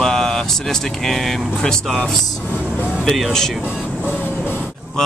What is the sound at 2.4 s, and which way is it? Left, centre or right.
Vehicle, left.